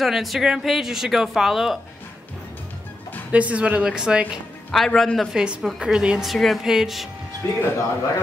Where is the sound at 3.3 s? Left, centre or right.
Centre.